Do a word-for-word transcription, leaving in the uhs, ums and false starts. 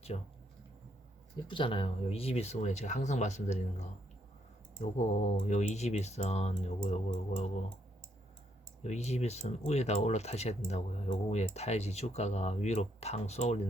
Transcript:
그죠? 예쁘잖아요. 요 이십일선 위에 제가 항상 말씀드리는 거. 요거, 요 이십일선, 요거, 요거, 요거, 요거. 요 이십일선 위에다가 올라타셔야 된다고요. 요거 위에 타야지 주가가 위로 팡 쏘아 올린다.